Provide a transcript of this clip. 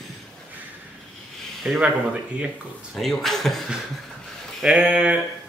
Hej och välkomna till Ekot. Hej.